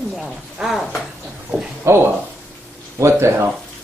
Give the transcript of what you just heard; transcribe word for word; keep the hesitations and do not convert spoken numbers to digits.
Oh well. What the hell?